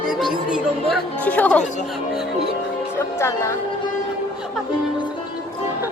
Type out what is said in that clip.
내 비율이 이건 거야? 귀여워. 귀엽잖아.